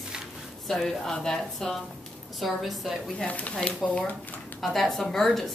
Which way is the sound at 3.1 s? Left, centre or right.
Left.